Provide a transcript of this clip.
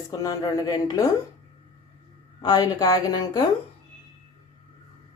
వేసుకున్నాను 2 గంటలు. ఆయిల్ కాగినాక.